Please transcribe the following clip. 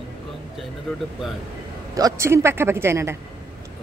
Hong Kong ଚାଇନାର ଗୋଟେ part. ଅଛି, କିନ୍ତୁ ପାଖାପାଖି ଚାଇନାଟା।